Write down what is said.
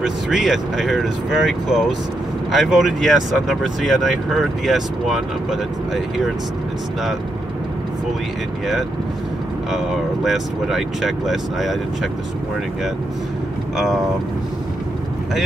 Three, I heard, is very close. I voted yes on number three, and I heard yes one, but I hear it's not fully in yet. Or last what I checked last night. I didn't check this morning yet. I